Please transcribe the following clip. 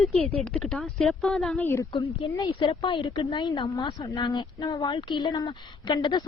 ஆரோக்கியத்தை எடுத்துக்கிட்டால் சிறப்பாக தாங்க இருக்கும். என்ன சிறப்பாக இருக்குன்னு தான் இந்த அம்மா சொன்னாங்க. நம்ம வாழ்க்கையில் நம்ம கண்டதை.